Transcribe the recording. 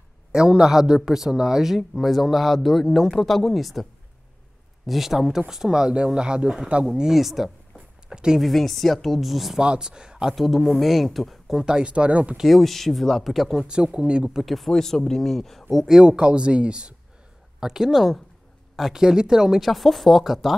É um narrador personagem, mas é um narrador não protagonista. A gente está muito acostumado, né? Um narrador protagonista, quem vivencia todos os fatos a todo momento, contar a história. Não, porque eu estive lá, porque aconteceu comigo, porque foi sobre mim, ou eu causei isso. Aqui não. Aqui é literalmente a fofoca, tá?